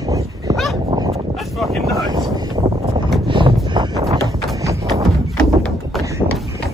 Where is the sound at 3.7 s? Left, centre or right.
Centre.